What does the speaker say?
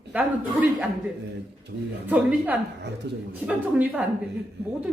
나는 조립이 안 돼. 예, 정리가 안 정리가 안 돼. 다 흩어져 버리고. 집안 정리도 안 돼. 예. 모든.